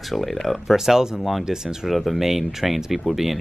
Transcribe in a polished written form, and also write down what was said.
Are laid out. For Accelus and long distance, which are the main trains people would be in